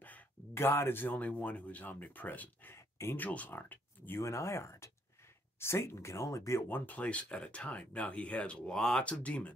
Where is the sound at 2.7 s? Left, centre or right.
Left.